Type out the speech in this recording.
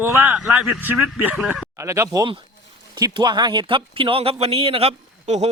ว่าลายผิดชีวิตเปลี่ยนนะ เอาละครับผมทริปทัวร์หาเห็ดครับพี่น้องครับวันนี้นะครับ โอ้โห